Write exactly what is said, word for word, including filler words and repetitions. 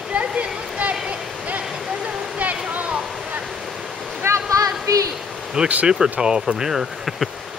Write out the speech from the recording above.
It doesn't look that, that it doesn't look that tall. But it's about five feet. It looks super tall from here.